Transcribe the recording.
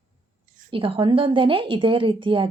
ಈಗ ಒಂದೊಂದೇ ಇದೇ ರೀತಿಯಾಗಿ.